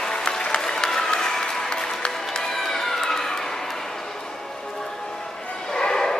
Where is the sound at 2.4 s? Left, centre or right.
Centre.